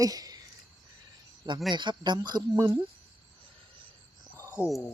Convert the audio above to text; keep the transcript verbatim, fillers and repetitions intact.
หลังแรกครับดำคึมมึม โอ้โห